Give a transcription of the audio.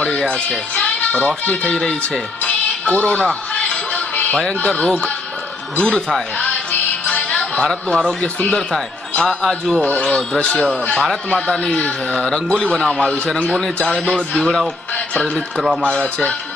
મળી રહ્યા છે, રોશની થઈ રહી છે. કોરોના ભયંકર રોગ દૂર થાય, ભારતનું આરોગ્ય સુંદર થાય. આ જુઓ દ્રશ્ય, ભારત માતાની રંગોલી બનાવવામાં આવી છે. રંગોલી ચારે દોર દીવડાઓ પ્રજ્વલિત કરવામાં આવ્યા છે.